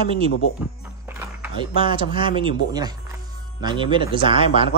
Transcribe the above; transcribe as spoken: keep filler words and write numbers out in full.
mươi nghìn một bộ. Đấy, ba trăm hai mươi nghìn một bộ như này. Là anh em biết là cái giá em bán.